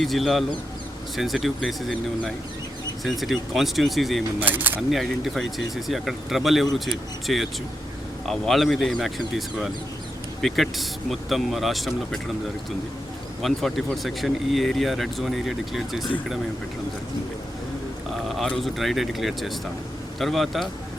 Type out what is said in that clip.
ఈ జిల్లాలో sensitive places ఎన్ని ఉన్నాయి, సెన్సిటివ్ కాన్స్టిట్యున్సీస్ ఏమున్నాయి, అన్నీ ఐడెంటిఫై చేసేసి అక్కడ ట్రబుల్ ఎవరు చేయొచ్చు, ఆ వాళ్ళ మీద ఏం యాక్షన్ తీసుకోవాలి. పికెట్స్ మొత్తం రాష్ట్రంలో పెట్టడం జరుగుతుంది. 144 సెక్షన్ ఈ area red zone area declare చేసి ఇక్కడ మేము పెట్టడం జరుగుతుంది. ఆ రోజు dry day declare చేస్తాము. తర్వాత.